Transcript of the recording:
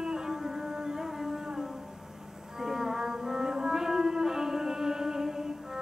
തെല്ലുമെന്നെ.